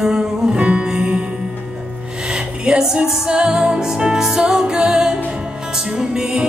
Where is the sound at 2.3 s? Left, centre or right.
Centre.